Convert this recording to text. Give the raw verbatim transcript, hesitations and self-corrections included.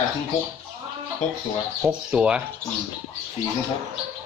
ถึงหก หกตัว หกตัว อืมสี่ถึงหก